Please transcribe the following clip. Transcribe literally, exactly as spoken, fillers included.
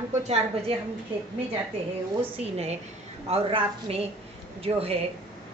को चार बजे हम खेत में जाते हैं, वो सीन है। और रात में जो है।